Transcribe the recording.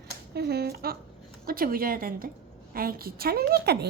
꽃에 물 줘야 되는데. 아이, 귀찮으니까.